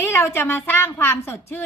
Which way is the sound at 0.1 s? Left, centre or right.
Left.